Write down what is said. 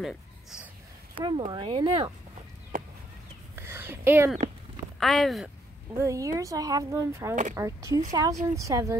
From Lionel. And the years I have them from are 2007.